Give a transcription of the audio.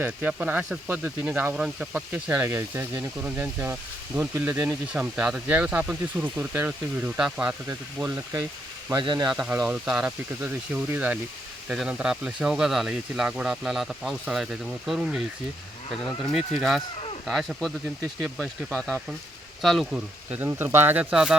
त्या पण अशाच पद्धतीने गावरानच्या पक्क्या शेळ्या घ्यायच्या, जेणेकरून त्यांच्या दोन पिल्लं देण्याची क्षमता आहे. आता ज्यावेळेस आपण ती सुरू करू त्यावेळेस ते व्हिडिओ टाकू. आता त्याच्यात बोलण्यात काही मजा नाही. आता हळूहळू चारा पिकाचं जे शेवरी झाली, त्याच्यानंतर आपला शेवगा झाला, याची लागवड आपल्याला आता पावसाळा आहे त्याच्यामुळे करून घ्यायची. त्याच्यानंतर मेथी घास, तर अशा पद्धतीने ते step by step आता आपण चालू करू. त्याच्यानंतर बागाचं आता.